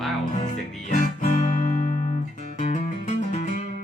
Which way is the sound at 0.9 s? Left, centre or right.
Left.